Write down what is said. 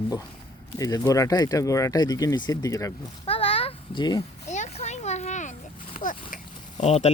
এই যে গোড়াটা, এটা গোড়াটা এদিকে নিচের দিকে রাখবো। Baba, G. You're cutting my hand. Look. ও, তাহলে।